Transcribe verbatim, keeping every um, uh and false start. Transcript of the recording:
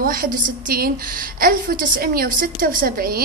وواحد وستين، ألف وتسعمية وستة وسبعين.